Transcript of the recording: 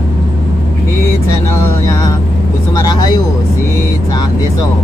Di channelnya Kusuma Rahayu si Cah Deso.